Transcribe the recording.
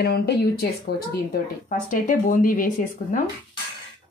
ఉంటే యూజ్ చేసుకోవచ్చు దీంతో. ఫస్ట్ అయితే బూందీ వేసేసుకుందాం.